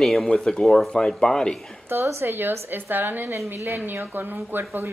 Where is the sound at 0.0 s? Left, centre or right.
Centre.